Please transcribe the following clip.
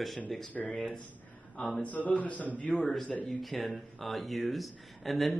Cushioned experience. And so those are some viewers that you can use. And then